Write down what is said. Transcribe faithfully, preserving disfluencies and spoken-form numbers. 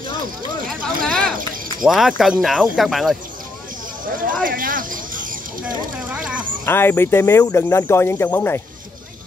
Quá cân não các bạn ơi. Ai bị tim yếu đừng nên coi những trận bóng này.